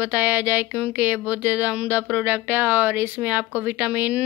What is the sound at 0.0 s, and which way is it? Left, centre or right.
A woman's voice, right.